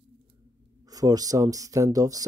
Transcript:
For some standoffs